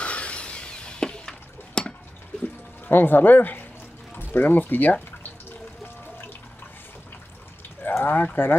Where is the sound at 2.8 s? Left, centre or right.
Left.